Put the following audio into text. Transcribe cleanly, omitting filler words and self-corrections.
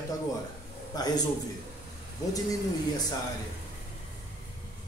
Agora, para resolver, vou diminuir essa área.